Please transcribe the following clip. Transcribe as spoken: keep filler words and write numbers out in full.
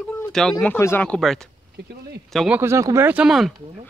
Tem alguma coisa na coberta. O que é aquilo ali? Tem alguma coisa na coberta, mano. Cama.